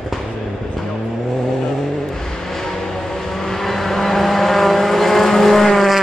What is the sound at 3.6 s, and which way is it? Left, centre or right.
Vehicle, centre.